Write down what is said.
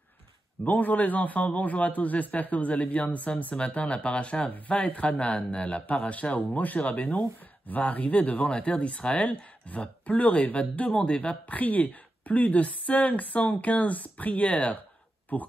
Bonjour les enfants, bonjour à tous, j'espère que vous allez bien. Nous sommes ce matin à la paracha Vaethanan, la paracha où Moshe Rabbeinu va arriver devant la terre d'Israël, va pleurer, va demander, va prier plus de 515 prières pour